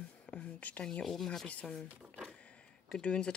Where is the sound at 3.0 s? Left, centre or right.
Centre.